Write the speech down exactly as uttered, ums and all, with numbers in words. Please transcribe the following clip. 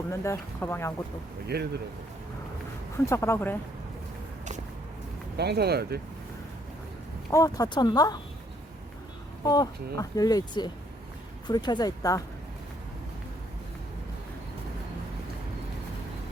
없는데 가방에 아무것도. 뭐 예를 들어서. 훔쳐가라 그래. 빵 사가야 돼. 어, 다쳤나? 어, 아, 열려있지. 불이 켜져 있다.